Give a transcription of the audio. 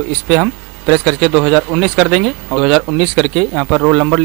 इस पर हम प्रेस करके 2019 कर देंगे और 2019 करके यहाँ पर रोल नंबर।